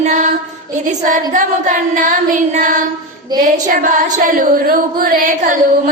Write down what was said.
ఇది స్వర్గము కన్నా మిన్న. దేశ భాషలు రూపురేఖలు.